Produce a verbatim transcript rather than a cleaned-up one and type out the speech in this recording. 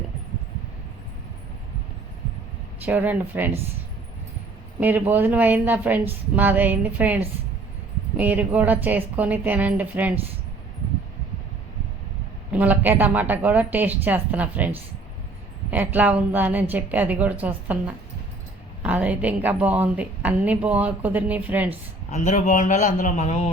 చూడండి ఫ్రెండ్స్, మీరు భోజనం అయిందా ఫ్రెండ్స్? మాది అయింది ఫ్రెండ్స్. మీరు కూడా చేసుకొని తినండి ఫ్రెండ్స్. ములక్కాయ టమాటా కూడా టేస్ట్ చేస్తున్నా ఫ్రెండ్స్, ఎట్లా ఉందా అని చెప్పి అది కూడా చూస్తున్నా. అదైతే ఇంకా బాగుంది. అన్నీ బాగా కుదిరినాయి ఫ్రెండ్స్. అందరూ బాగుండాలి, అందులో మనం.